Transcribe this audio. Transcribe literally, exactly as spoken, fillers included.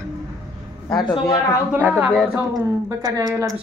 ସବୁ ଆଡ଼େ ଆଉଥିଲା, ଆମର ସବୁ ବେକାରିଆ ହେଇଗଲା।